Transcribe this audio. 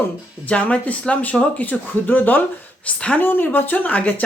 জামায়াত ইসলাম সহ কিছু ক্ষুদ্র দল স্থানীয় নির্বাচন আগে।